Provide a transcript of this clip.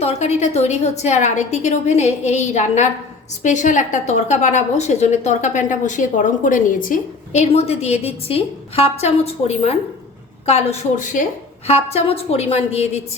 তরকারিটা তৈরি হচ্ছে, আর আরেক দিকের ওভেনে এই রান্নার স্পেশাল একটা তড়কা বানাবো, সেজন্য তড়কা প্যানটা বসিয়ে গরম করে নিয়েছি। এর মধ্যে দিয়ে দিচ্ছি হাফ চামচ পরিমাণ কালো সর্ষে, হাফ চামচ পরিমাণ দিয়ে দিচ্ছি।